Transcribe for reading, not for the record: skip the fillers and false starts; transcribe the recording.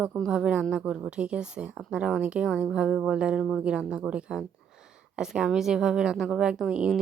রকমভাবে রান্না করব, ঠিক আছে? আপনারা অনেকেই অনেকভাবে ব্রয়লারের মুরগি রান্না করে খান। আজকে আমি যেভাবে রান্না করবো একদম ইউনিক।